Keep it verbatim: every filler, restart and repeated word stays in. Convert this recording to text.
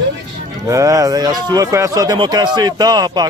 É, e a sua, qual é a sua democracia então, rapaz?